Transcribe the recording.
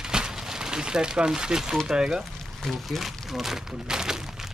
इस टाइप का unstitch suit आएगा। ओके। वहाँ पे।